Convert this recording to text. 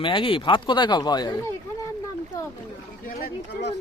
Maggi ভাত কোথায় খাওয়া পাওয়া যাবে? এখানে আর নামতে হবে না।